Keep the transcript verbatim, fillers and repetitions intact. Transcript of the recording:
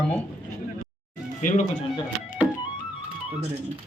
మీరు కూడా కొంచెం వెనక రండి.